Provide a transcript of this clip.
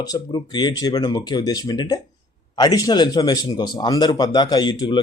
WhatsApp group create చేయబడిన ముఖ్య ఉద్దేశం ఏంటంటే అడిషనల్ ఇన్ఫర్మేషన్ కోసం. అందరూ పద్దాక యూట్యూబ్లో.